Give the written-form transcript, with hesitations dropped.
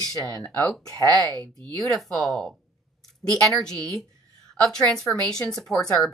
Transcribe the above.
Okay, beautiful. The energy of transformation supports our